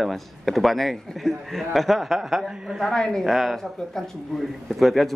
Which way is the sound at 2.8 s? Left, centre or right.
Centre.